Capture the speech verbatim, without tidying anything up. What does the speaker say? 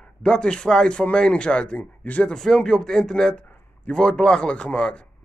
Dat is vrijheid van meningsuiting. Je zet een filmpje op het internet, je wordt belachelijk gemaakt.